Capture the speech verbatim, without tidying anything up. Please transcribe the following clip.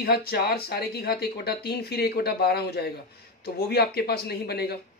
घात चार सारे की घात एक बटा तीन, फिर एक बटा बारह हो जाएगा, तो वो भी आपके पास नहीं बनेगा।